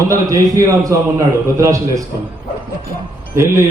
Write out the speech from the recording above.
ముందర జై శ్రీరామ్ స్వామి ఉన్నాడు రుద్రాక్షలు వేసుకొని. వెళ్ళి.